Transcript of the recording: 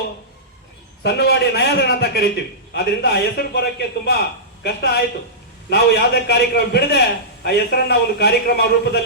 ಸನ್ನವಾಡಿ ನಯಾದಣ್ಣ ಅಂತ ಕರಿತೀವಿ. ಆದ್ರಿಂದ ಆ ಹೆಸರು ಬರೋಕ್ಕೆ ತುಂಬಾ ಕಷ್ಟ ಆಯ್ತು. ನಾವು ಯಾವುದೇ ಕಾರ್ಯಕ್ರಮ ಬಿಡದೆ ಆ ಹೆಸರನ್ನ ಒಂದು ಕಾರ್ಯಕ್ರಮ ರೂಪದಲ್ಲಿ.